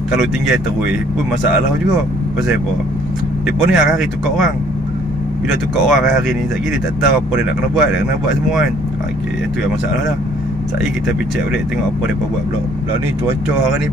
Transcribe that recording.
Kalau tinggal terus pun masalah juga. Pasal apa? Depa ni hari-hari tukar orang. Bila tukar orang hari-hari ni, tak kira dia tak tahu apa dia nak kena buat, dia kena buat semua kan. Okey, yang tu yang masalah dah. Saya kita pergi check balik tengok apa depa buat pula. Lah ni cuaca hari ni.